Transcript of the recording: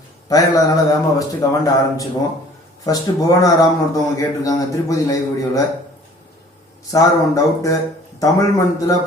Time இல்லாதனால வேகமாக first comment ஆரம்பிச்சிருவோம். ஃபஸ்ட்டு புவனா ராம்னு ஒருத்தவங்க கேட்டிருக்காங்க திருப்பதி லைவ் வீடியோவில், sir one doubt, Tamil மந்த்தில்.